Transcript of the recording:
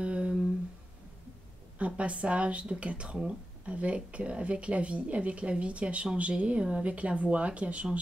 Un passage de 4 ans avec la vie qui a changé, avec la voix qui a changé.